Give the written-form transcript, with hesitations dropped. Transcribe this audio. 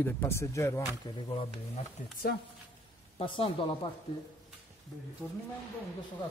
Del passeggero anche regolabile in altezza. Passando alla parte del rifornimento, in questo caso.